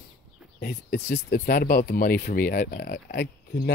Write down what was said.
It's not about the money for me. I could not.